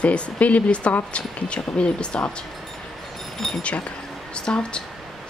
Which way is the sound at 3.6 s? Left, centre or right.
Left.